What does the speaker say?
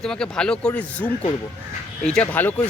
তোমাকে ভালো করে জুম করব, এইটা ভালো করে।